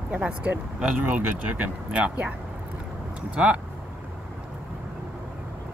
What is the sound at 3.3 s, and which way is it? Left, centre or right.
Speech, right.